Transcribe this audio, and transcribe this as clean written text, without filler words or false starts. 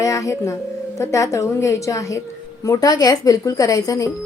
आहेत ना, तर त्या तळून घ्यायच्या आहेत. मोठा गॅस बिलकुल करायचा नाही.